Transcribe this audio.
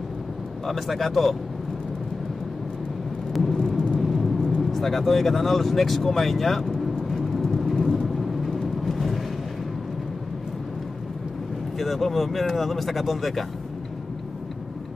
Πάμε στα 100. Στα 100 η κατανάλωση είναι 6,9. Και το επόμενο μήνα είναι να δούμε στα 110.